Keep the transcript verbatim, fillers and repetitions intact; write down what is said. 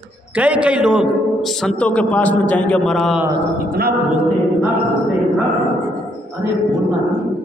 कई कई लोग संतों के पास में जाएंगे, महाराज इतना बोलते इतना बोलते इतना बोलते, अरे बोलना नहीं।